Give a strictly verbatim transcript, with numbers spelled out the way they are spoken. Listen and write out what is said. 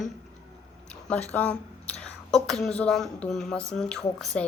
Başka o kırmızı olan dondurmasını çok seviyorum.